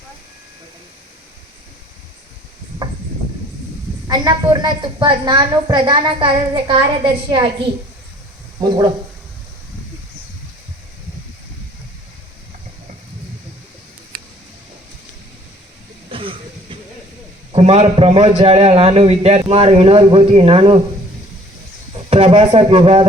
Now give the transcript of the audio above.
ಅನ್ನಪೂರ್ಣ ತುಪ್ಪದ್, ನಾನು ಪ್ರಧಾನ ಕಾರ್ಯದರ್ಶಿಯಾಗಿ. ಮುಂದೆ ಕೊಡು. ಕುಮಾರ್ ಪ್ರಮೋದ್ ಜಾಳ್ಯಾಳ್, ನಾನು ವಿದ್ಯಾರ್ಥಿ. ಕುಮಾರ್ ವಿನೋದ್ ಗೋತಿ, ನಾನು ಪ್ರವಾಸ ವಿಭಾಗ.